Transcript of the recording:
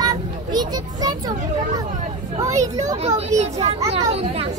Widzę trzecią. Oj, drugą widzę. A to.